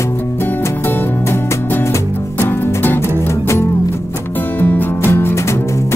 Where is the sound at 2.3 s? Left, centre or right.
Left.